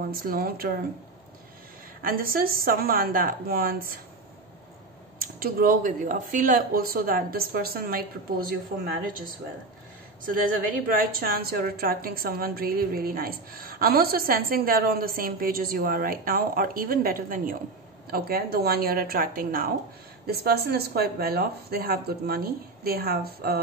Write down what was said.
Wants long term. And this is someone that wants to grow with you. I feel like also that this person might propose you for marriage as well. So there's a very bright chance you're attracting someone really, really nice. I'm also sensing they're on the same page as you are right now, or even better than you. Okay, the one you're attracting now. This person is quite well off. They have good money. They have